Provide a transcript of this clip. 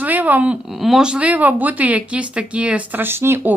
Можливо бути якісь такі страшні.